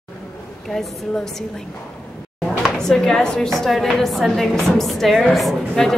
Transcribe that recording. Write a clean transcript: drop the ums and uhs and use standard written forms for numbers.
Guys, it's a low ceiling. So guys, we've started ascending some stairs.